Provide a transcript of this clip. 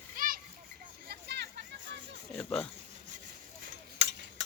हे पहा.